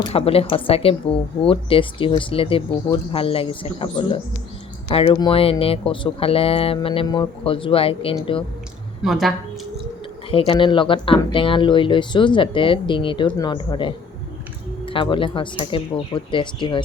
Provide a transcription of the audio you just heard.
খাবলৈ সঁচাকৈ বহুত টেষ্টি হৈছিলে দেই, বহুত ভাল লাগিছে খাবলৈ। আৰু মই এনে কচু খালে মানে মোৰ খজুৱাই, কিন্তু মজা। সেইকাৰণে লগত আমটেঙা লৈ লৈছোঁ যাতে ডিঙিটোত নধৰে। খাবলৈ সঁচাকৈ বহুত টেষ্টি হৈছে।